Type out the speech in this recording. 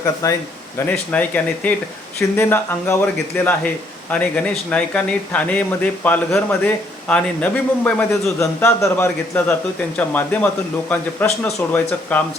नाही. गणेश नाईक यांनी थेट शिंदेंना अंगावर घेतलेला आहे आणि गणेश नाईकांनी ठाणेमध्ये, पालघरमध्ये आणि नवी मुंबईमध्ये जो जनता दरबार घेतला जातो, त्यांच्या माध्यमातून लोकांचे प्रश्न सोडवायचं काम.